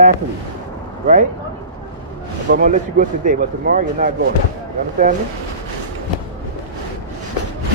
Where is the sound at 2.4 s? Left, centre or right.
Right.